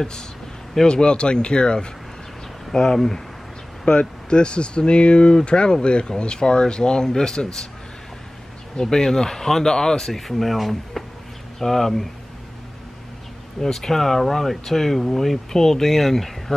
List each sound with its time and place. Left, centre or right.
0.8 s speech: left
2.7 s speech: centre
3.9 s speech: left
8.7 s speech: centre
10.2 s speech: centre
13.6 s speech: centre